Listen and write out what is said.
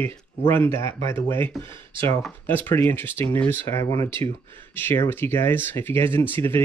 Run that, by the way. So that's pretty interesting news I wanted to share with you guys. If you guys didn't see the video,